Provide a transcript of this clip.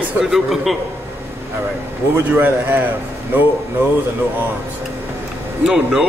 All right. What would you rather have? No nose or no arms? No nose.